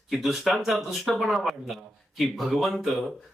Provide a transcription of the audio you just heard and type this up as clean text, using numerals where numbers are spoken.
की दुष्टांचा दुष्टपणा वाढला की भगवंत.